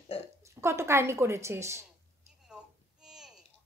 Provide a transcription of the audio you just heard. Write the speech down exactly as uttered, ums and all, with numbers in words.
কত কাহিনী করেছিস।